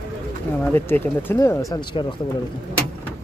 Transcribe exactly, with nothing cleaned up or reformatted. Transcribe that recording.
Mana bu yerda ekanda tili sal ichkariroqda bo'lar ekan.